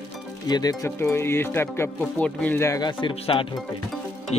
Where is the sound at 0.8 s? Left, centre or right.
Left.